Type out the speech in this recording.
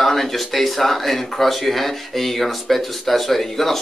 Down and just stay silent and cross your hand, and you're gonna expect to start sweating. You're gonna